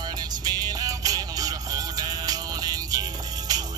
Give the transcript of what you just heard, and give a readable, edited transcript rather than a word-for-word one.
And spin out with 'em. Do the hold down and get into it.